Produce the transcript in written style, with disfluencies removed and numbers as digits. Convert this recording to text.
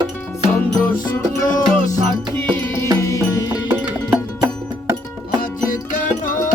চন্দ্র সূর্য সাক্ষী। আজ কেন?